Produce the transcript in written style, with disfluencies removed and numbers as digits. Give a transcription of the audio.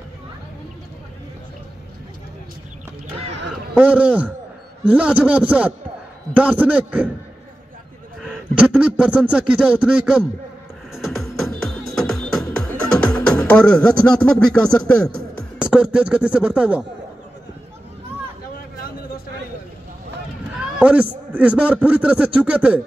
और लाजवाब शॉट, दार्शनिक, जितनी प्रशंसा की जाए उतनी ही कम, और रचनात्मक भी कह सकते हैं। स्कोर तेज गति से बढ़ता हुआ और इस बार पूरी तरह से चूके थे।